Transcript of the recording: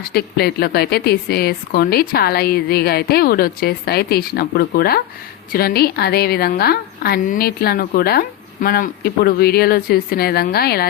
Plastic ప్లేట్లోకి అయితే తీసేసుకోండి. చాలా ఈజీగా అయితే ఊడొచ్చేస్తాయి తీసినప్పుడు కూడా. చూడండి, అదేవిధంగా అన్నిట్లను కూడా మనం ఇప్పుడు వీడియోలో చూస్తున్న విధంగా ఎలా